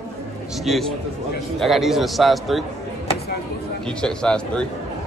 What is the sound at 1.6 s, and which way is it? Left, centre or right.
Speech, centre.